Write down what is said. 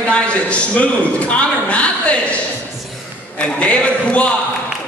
Recognize it smooth, Connor Mathis and David Hua.